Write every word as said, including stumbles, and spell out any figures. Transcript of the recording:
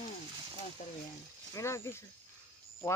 Van a estar bien. Mirá aquella.